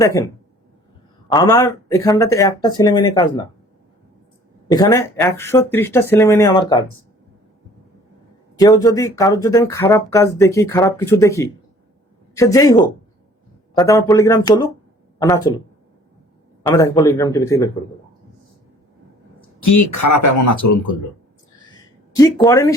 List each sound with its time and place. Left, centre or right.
0.0 s speech: centre
1.3 s speech: centre
4.7 s speech: centre
8.5 s speech: centre
16.6 s speech: centre
19.6 s speech: left
21.8 s a sound: centre